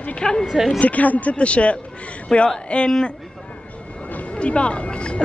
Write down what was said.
Decanted. Decanted the ship. We are in... Debarked.